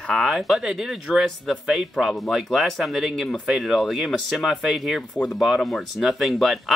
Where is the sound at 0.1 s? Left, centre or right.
Centre.